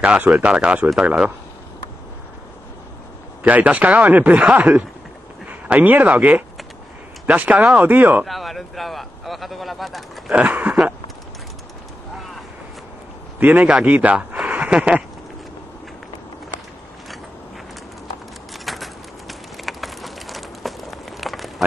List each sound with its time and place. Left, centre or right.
0.0 s speech: centre
3.4 s speech: centre
8.3 s speech: centre
10.3 s speech: centre
12.2 s vehicle: centre
13.4 s speech: right
18.5 s a sound: centre